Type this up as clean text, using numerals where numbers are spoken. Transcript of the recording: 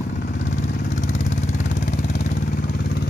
(no speech)